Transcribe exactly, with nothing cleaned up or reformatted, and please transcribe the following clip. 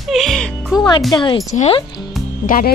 খুব আড্ডা হয়েছে। হ্যাঁ, দাদা।